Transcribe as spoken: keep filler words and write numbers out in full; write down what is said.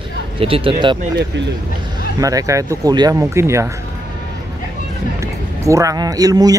Jadi tetap mereka itu kuliah mungkin ya kurang ilmunya.